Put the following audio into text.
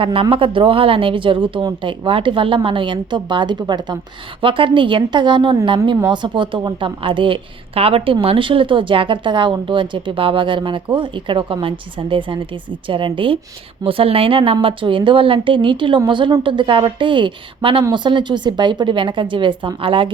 నమ్మక ద్రోహాలు అనేవి జరుగుతూ ఉంటాయి. వాటి వల్ల మనం ఎంతో బాధింపబడతాం. ఒకరిని ఎంతగానో నమ్మి మోసపోతూ ఉంటాం. అదే కాబట్టి మనుషులతో జాగ్రత్తగా ఉండు అని చెప్పి బాబాగారు మనకు ఇక్కడ ఒక మంచి సందేశాన్ని ఇచ్చారండి. ముసలినైనా నమ్మచ్చు. ఎందువల్లంటే నీటిలో మొసలు ఉంటుంది కాబట్టి మనం ముసలిని చూసి భయపడి వెనకంజ వేస్తాం. అలాగే.